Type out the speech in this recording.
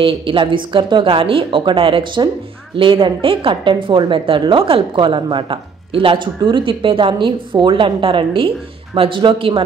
ఇలా విస్కర్తో కానీ ఒక డైరెక్షన్, లేదంటే cut and fold మెథడ్లో కలుపుకోవాలన్నమాట. ఇలా చుట్టూరు తిప్పేదాన్ని ఫోల్డ్ అంటారండి. మధ్యలోకి.